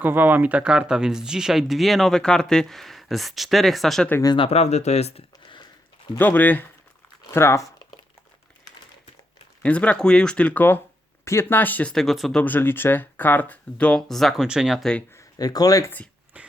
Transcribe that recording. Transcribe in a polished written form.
Brakowało mi ta karta, więc dzisiaj dwie nowe karty z czterech saszetek, więc naprawdę to jest dobry traf. Więc brakuje już tylko 15, z tego co dobrze liczę, kart do zakończenia tej kolekcji.